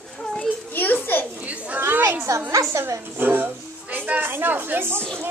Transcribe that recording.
Yusuf. He makes a mess of himself. I know, he's.